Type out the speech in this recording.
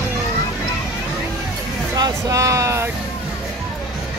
Sasak.